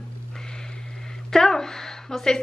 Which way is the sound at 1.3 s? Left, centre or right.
Centre.